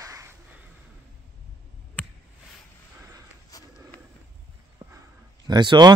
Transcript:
Nice on.